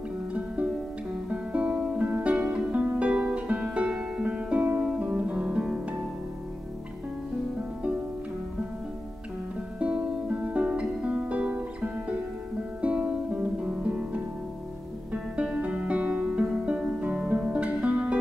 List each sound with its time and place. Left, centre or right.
1.3 s music: centre
4.7 s guitar: centre
9.8 s music: centre